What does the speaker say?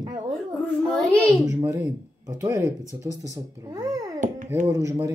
Ružmarin. Ružmarin. Pa to je repica, to ste sad probali. Evo ružmarin.